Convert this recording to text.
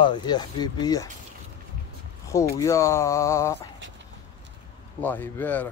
يا حبيبي يا خويا، الله يبارك.